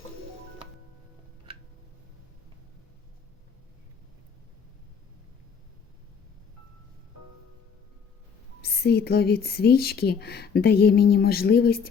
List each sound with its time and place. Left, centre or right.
8.6 s speech: left